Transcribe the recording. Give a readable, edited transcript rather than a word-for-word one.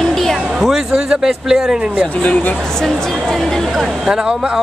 India. Who is the best player in India? Sachin Tendulkar. And how